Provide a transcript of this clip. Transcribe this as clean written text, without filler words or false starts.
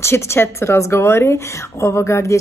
Chit chat razgovori, gdje.